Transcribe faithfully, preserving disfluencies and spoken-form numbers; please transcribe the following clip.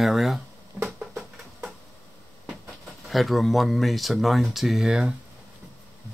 Area. Headroom one meter ninety here.